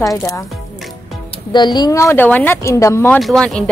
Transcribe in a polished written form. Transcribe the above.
The lingaw, the one not in the mud one, in